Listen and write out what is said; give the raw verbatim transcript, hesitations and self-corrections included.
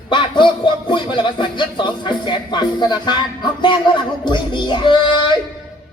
ป้าโทษความคุยมาแล้วมาสั่งเงินสองสามแสนฝากธนาคาร เอาแม่งก็หลังของคุยเบีย เอ้ย